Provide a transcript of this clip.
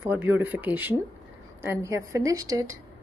For beautification, and we have finished it.